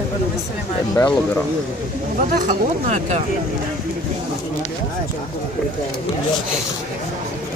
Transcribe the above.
È bello però. Вода холодная-то.